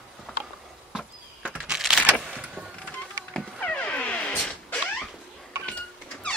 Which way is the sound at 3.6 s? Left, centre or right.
Left.